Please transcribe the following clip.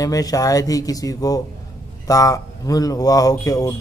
में शायद ही किसी को तअम्मुल हुआ हो कि।